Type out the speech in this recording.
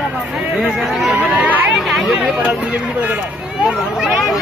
मुझे भी नहीं पता चला।